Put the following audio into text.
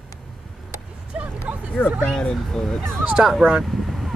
You're a bad influence. Stop, Ron.